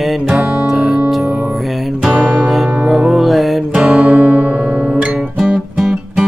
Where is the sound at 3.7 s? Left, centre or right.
Right.